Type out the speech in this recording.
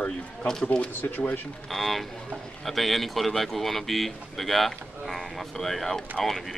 Are you comfortable with the situation? I think any quarterback would want to be the guy. I feel like I want to be the